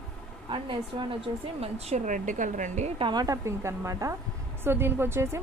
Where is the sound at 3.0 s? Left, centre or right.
Right.